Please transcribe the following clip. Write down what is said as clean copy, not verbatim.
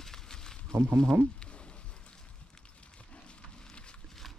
Ham, ham, ham.